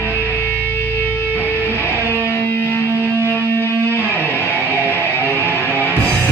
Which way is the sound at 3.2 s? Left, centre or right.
Left.